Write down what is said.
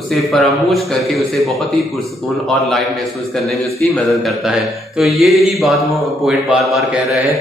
उसे फरामोश करके उसे बहुत ही पुरसकून और लाइट महसूस करने में उसकी मदद करता है। तो ये ही बात वो पोएट बार बार कह रहा है।